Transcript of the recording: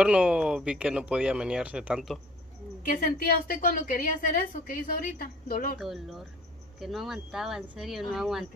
No vi que no podía menearse tanto. ¿Qué sentía usted cuando quería hacer eso? ¿Qué hizo ahorita? Dolor. Dolor. Que no aguantaba, en serio, no aguantaba.